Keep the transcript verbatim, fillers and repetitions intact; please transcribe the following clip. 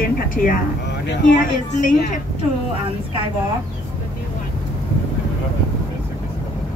In Pattaya. Here is linked to um, Skywalk.